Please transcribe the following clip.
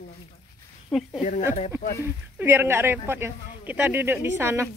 Biar nggak repot. Biar nggak repot ya. Kita duduk di sana.